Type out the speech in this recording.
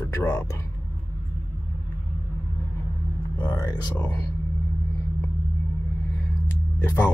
Drop. All right, so it found.